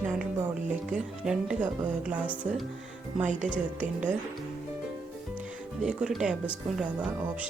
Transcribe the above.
ഞാനൊരു ബൗളിലേക്ക് 2 ഗ്ലാസ് മൈദ ചേർത്തിട്ടുണ്ട്. ഇതിലേക്കൊരു ടേബിൾ സ്പൂൺ റവ.